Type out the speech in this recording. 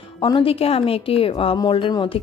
অন্যদিকে আমি একটি মোল্ডের মধ্যে